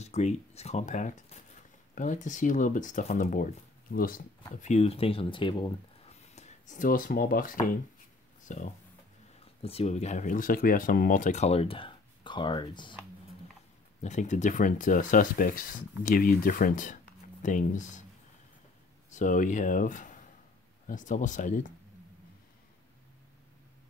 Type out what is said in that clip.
Great, it's compact, but I like to see a little bit of stuff on the board, a few things on the table. It's still a small box game, so let's see what we got here. It looks like we have some multicolored cards. I think the different suspects give you different things. So you have, that's double-sided.